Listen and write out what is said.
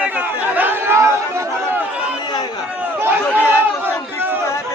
सकते हैं, हम लोग का लिखावट कुछ काम नहीं आएगा। जो भी है क्वेश्चन बिक चुका है।